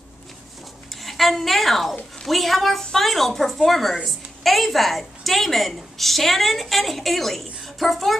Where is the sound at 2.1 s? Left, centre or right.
Centre.